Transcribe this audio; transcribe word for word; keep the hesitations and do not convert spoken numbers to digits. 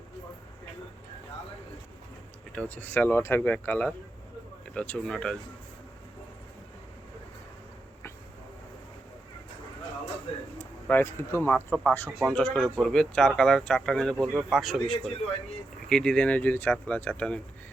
এটা হচ্ছে সালোয়ার থাকবে এক কালার, এটা হচ্ছে ওড়নাটা আসবে। প্রাইস কিন্তু মাত্র পাঁচশো পঞ্চাশ করে পড়বে। চার কালার চারটা নিলে পড়বে পাঁচশো বিশ করে। একই ডিজাইনের যদি চার কালার চারটা নেন।